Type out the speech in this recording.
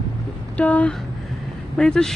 এটা মানে এটা।